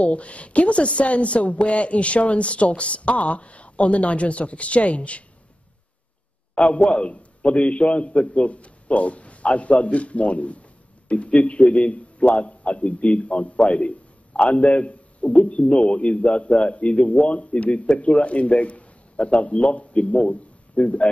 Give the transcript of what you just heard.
Give us a sense of where insurance stocks are on the Nigerian Stock Exchange. Well, for the insurance sector stocks, as of this morning, it's still trading flat as it did on Friday. And good to know is that is the sectoral index that has lost the most since.